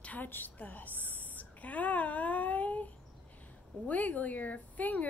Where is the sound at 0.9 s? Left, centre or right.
Right.